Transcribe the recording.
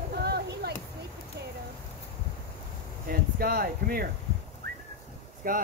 Oh, he likes sweet potatoes. And Sky, come here. Sky.